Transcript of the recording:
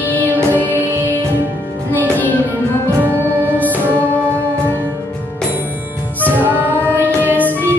Білим недільним обрусом сяє.